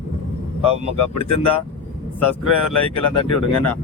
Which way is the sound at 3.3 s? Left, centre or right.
Left.